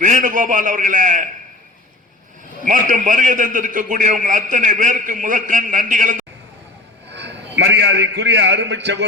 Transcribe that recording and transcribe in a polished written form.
வேணுகோபால் அவர்களே மற்றும் வருகை தந்திருக்கக்கூடிய உங்கள் அத்தனை பேருக்கு முதற்கண் நன்றி கலந்து மரியாதைக்குரிய அருமை.